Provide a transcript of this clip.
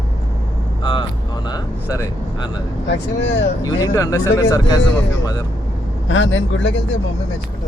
అవునా, సరే అన్నది. యాక్చువల్గా You need to understand the sarcasm of your mother. నేను గుడిలోకి వెళ్తే మమ్మీ మెచ్చుకుంటుంది.